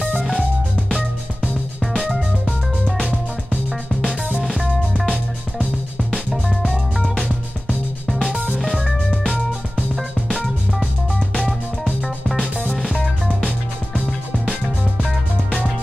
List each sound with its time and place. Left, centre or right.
2.0 s music: centre
8.2 s music: right
9.1 s music: left
11.1 s music: centre